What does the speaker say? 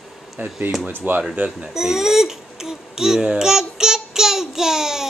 That baby wants water, doesn't that baby? Yeah.